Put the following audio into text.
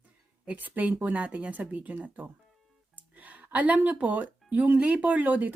Explain po natin yan sa video na to. Alam nyo po, yung labor law dito